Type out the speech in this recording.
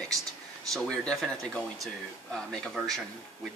Fixed. So we're definitely going to make a version with.